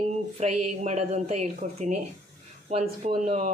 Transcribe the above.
Fry ಹೇಗೆ ಮಾಡೋದು ಅಂತ ಹೇಳ್ಕೊಡ್ತೀನಿ. ಒಂದು ಸ್ಪೂನು.